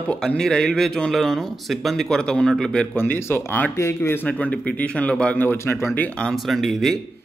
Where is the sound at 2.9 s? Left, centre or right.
Left.